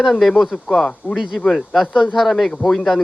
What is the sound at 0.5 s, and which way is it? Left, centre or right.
Speech, centre.